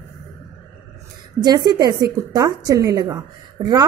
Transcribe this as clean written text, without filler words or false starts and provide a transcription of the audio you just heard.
जैसे तैसे कुत्ता चलने लगा।